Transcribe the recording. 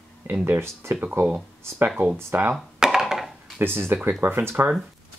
in their typical speckled style. This is the quick reference card.